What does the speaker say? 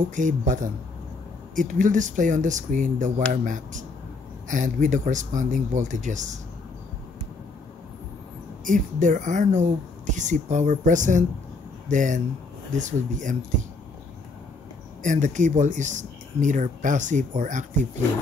OK button. It will display on the screen the wire maps and with the corresponding voltages. If there are no DC power present, then this will be empty. And the cable is neither passive or active flow.